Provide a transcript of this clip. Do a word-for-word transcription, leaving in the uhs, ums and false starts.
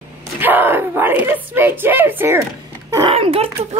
Hello everybody, this is me, James here. I'm going to